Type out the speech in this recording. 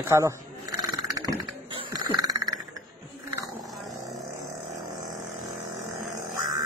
खा लो।